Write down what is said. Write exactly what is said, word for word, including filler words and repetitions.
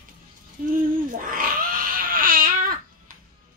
Mm.